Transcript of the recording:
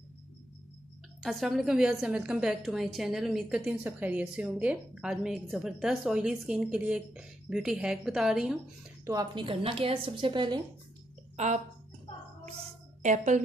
अस्सलाम वालेकुम viewers and welcome back to my channel। उम्मीद करती हूँ सब खैरियत से होंगे। आज मैं एक ज़बरदस्त ऑयली स्किन के लिए एक ब्यूटी हैक बता रही हूँ। तो आपने करना क्या है, सबसे पहले आप एप्पल।